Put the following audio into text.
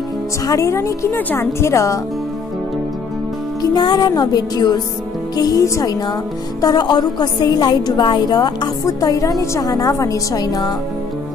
छाडेर नै किन जान्थे र? किनारा नभेटियोस् केही छैन, तर अरू कसैलाई डुबाएर आफू तैरने चाहना भने छैन।